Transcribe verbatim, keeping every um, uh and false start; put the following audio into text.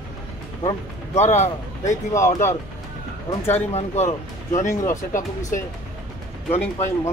ଦ୍ୱାରା ଦେଇଥିବା ଅର୍ଡ଼ର କର୍ମଚାରୀମାନଙ୍କର ଜଏନିଂର, ସେଟାକୁ ବି ସେ ଜଏନିଂ ପାଇଁ।